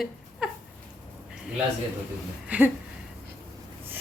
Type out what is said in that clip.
Glass घेतो तिथले.